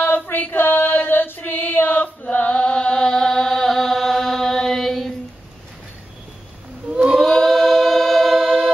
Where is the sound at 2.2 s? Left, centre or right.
Left.